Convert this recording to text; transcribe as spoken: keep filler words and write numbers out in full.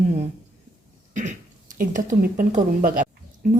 एकदा तुम्ही पण करून बघा.